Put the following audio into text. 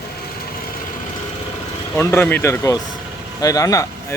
1.5 metre கோஸ். Right அண்ணா.